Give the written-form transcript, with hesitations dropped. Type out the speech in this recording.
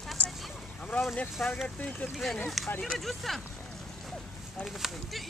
हाम्रो अब next target चाहिँ त्यो ट्रेन हो, पारीको ट्रेन।